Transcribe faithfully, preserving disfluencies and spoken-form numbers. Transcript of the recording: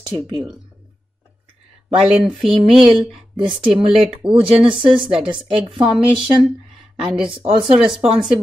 Tubule. While in female, they stimulate oogenesis, that is egg formation, and it's also responsible.